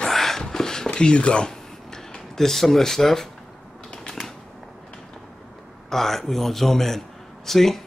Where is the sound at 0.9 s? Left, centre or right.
Left.